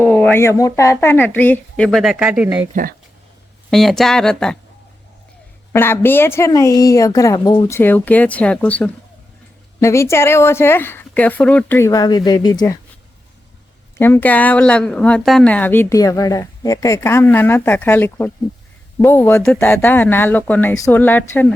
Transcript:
અહીંયા મોટા હતા ને ટ્રી, એ બધા કાઢી નાખ્યા. અહીંયા ચાર હતા, પણ આ બે છે ને એ અઘરા બહુ છે એવું કે છે આ કુસુમ. ને વિચાર એવો છે કે ફ્રૂટ ટ્રી વાવી દે બીજા, કેમ કે આ ઓલા હતા ને આ વિદ્યાવાળા, એ કંઈ કામના નતા, ખાલી ખોટું બહુ વધતા હતા. અને આ લોકોને સોલાર છે ને.